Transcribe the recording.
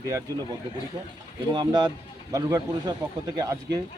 দেওয়ার জন্য বদ্ধপরিকর। এবং আমরা বালুরঘাট পৌরসভার পক্ষ থেকে আজকে